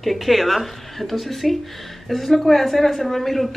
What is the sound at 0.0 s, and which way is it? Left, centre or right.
Speech, centre.